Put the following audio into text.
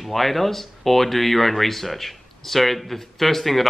Why it does, or do your own research. So the first thing that